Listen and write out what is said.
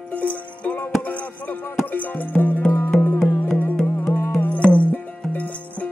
বলো বলো আসল পাগল কয়জনা।